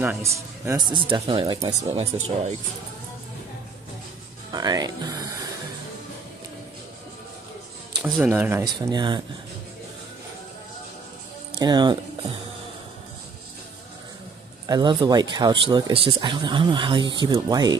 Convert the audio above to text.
Nice. And this is definitely like what my sister likes. Alright. This is another nice vignette. You know, I love the white couch look. It's just, I don't know how you keep it white.